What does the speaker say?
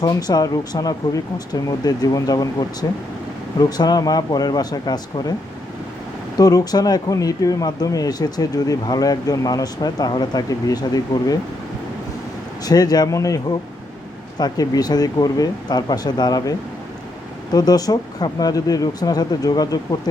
সংসার রুকসানা খুবই কষ্টের মধ্যে জীবনযাপন করছে। রুকসানার মা পরের বাসায় কাজ করে। তো রুকসানা এখন ইউটিউবের মাধ্যমে এসেছে, যদি ভালো একজন মানুষ পায় তাহলে তাকে বিয়ে শাদী করবে। সে যেমনই হোক তাকে বিয়ে শাদী করবে, তার পাশে দাঁড়াবে। তো দর্শক, আপনারা যদি রুকসানার সাথে যোগাযোগ করতে